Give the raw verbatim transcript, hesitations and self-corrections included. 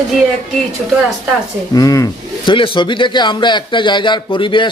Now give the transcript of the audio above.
দিয়ে একটি ছোট রাস্তা আছে। হুম, তাহলে ছবি থেকে আমরা একটা জায়গার পরিবেশ।